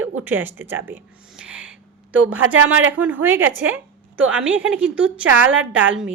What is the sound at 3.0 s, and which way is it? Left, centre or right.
A woman's voice, centre.